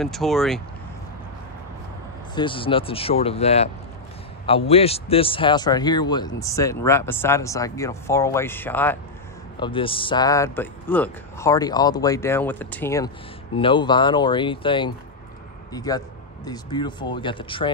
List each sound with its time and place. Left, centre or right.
0.0 s speech: centre
2.3 s speech: centre